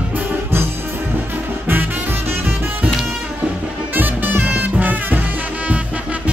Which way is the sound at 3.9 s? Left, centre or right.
Right.